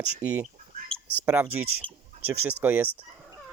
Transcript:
I sprawdzić, czy wszystko jest.